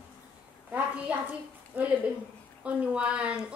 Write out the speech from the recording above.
Aki, aki, only one.